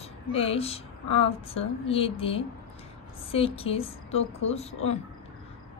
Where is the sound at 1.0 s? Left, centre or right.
Left.